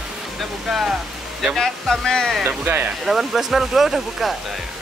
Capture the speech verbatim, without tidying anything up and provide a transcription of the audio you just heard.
Udah buka. Jakarta, men. Udah buka ya? delapan belas nol dua udah buka. Nah, ya.